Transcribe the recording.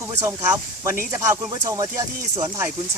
คุณผู้ชมครับ วันนี้จะพาคุณผู้ชมมาเที่ยวที่สวนไผ่คุณ